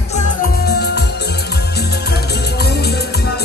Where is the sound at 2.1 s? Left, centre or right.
Left.